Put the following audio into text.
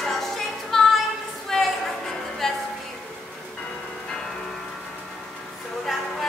Well-shaped mind, this way I get the best view. So that when